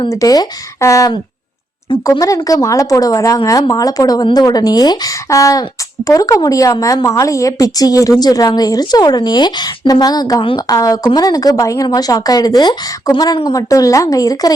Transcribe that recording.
வந்துட்டு குமரனுக்கு மாலை போட வராங்க. மாலை போட வந்த உடனே பொறுக்க முடியாமல் மாலையை பிச்சு எரிஞ்சிடுறாங்க. எரிஞ்ச உடனே நம்ம குமரனுக்கு பயங்கரமாக ஷாக் ஆகிடுது. குமரனுக்கு மட்டும் இல்லை, அங்கே இருக்கிற